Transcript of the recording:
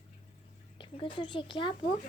Kim götürecek ya bu?